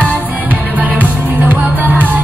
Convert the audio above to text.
And everybody wants to leave the world behind.